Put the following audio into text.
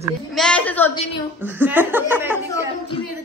मैं ऐसे सोती नहीं हूँ, मैं ऐसे सोती।